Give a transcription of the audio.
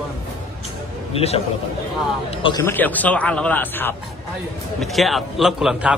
Wiilashaa kula badan. Okay, markii ay ku soo wacaan labada asxaab, midkee aad la kulantaa?